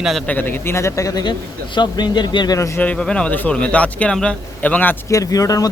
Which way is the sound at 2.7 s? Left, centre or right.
Centre.